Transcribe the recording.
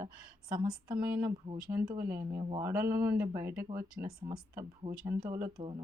సమస్తమైన భూజంతువులేమి, ఓడల నుండి బయటకు వచ్చిన సమస్త భూజంతువులతోనూ.